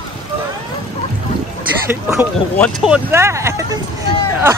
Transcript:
What was that?